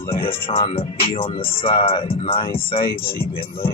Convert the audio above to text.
Just trying to be on the side and I ain't saving. She been.